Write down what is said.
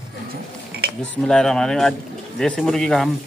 बिस्मिल्लाहिर्रहमानिर्रहीम। आज देसी मुर्गी का हम।